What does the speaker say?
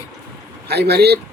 ফাইবারের।